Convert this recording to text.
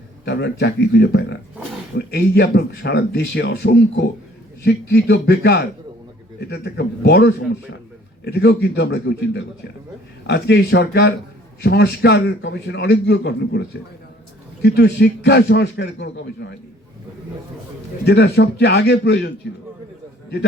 তারপর চাকরি খুঁজে পায় না। এই যে আপনার সারা দেশে অসংখ্য শিক্ষিত বেকার, এটা তো একটা বড় সমস্যা, এটাকেও কিন্তু আমরা কেউ চিন্তা করছি না। আজকে এই সরকার সংস্কারের কমিশন অনেকগুলো গঠন করেছে, কিন্তু শিক্ষা সংস্কারের কোনো কমিশন হয়নি, যেটা সবচেয়ে আগে প্রয়োজন ছিল। যেটা।